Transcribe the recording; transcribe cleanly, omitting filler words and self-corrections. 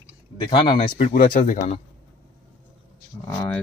दिखाना ना स्पीड पूरा अच्छा से दिखाना। हाँ।